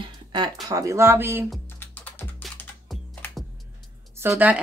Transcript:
at Hobby Lobby. So that